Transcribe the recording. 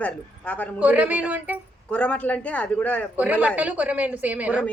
పాపర్లు. కొర్రమీను అంటే? కొర్రమట్టలు అంటే అవి కూడా కొర్రమట్టలు కొర్రమేను సేమేనా?